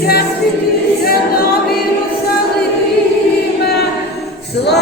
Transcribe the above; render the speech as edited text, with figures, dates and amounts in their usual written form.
Світися, новий Єрусалиме.